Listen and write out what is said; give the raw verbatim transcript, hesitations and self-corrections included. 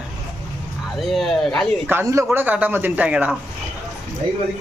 அது காலி. கண்ணில் கூட காட்டாம தின்ட்டாங்கடா.